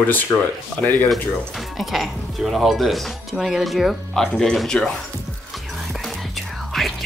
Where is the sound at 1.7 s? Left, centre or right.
Centre.